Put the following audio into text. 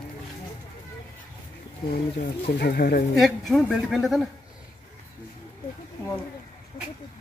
कौन जो हाथ से लगा रहे हैं। एक सुन बेल्ट पहन लेता ना।